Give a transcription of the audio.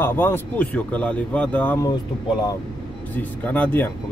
V-am spus eu că la livadă am stupul ăla zis, canadian, cum.